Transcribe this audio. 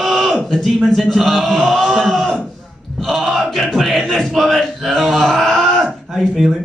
The demons entered Matthew. Stand. Oh, I'm going to put it in this woman. How are you feeling?